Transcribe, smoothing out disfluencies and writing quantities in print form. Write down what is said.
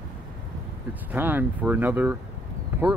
It's time for another Portland.